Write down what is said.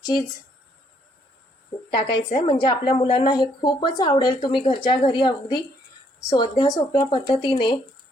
चीज टाकायचं आहे, म्हणजे आपल्या मुलांना हे खूपच आवडेल. तुम्ही घरच्या घरी अगदी सोप्या सोप्या पद्धतीने.